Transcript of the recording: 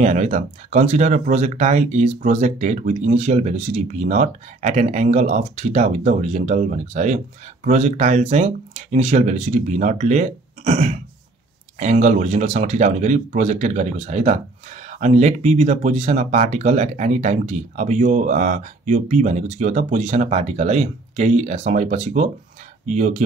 हेर्नु है त। Consider a projectile is projected with initial velocity v naught at an angle of theta with the horizontal भनेको छ है। प्रोजेक्टाइल चाहिँ इनिसियल भेलोसिटी भी नटले एङ्गल होरिजेन्टलसँग थिटा हुने गरी प्रोजेक्टेड गरेको छ है त। अनि let P be the position of particle at any time t। अब यो पी भनेको चाहिँ के हो त? Position of particle है, केही समयपछिको यो के।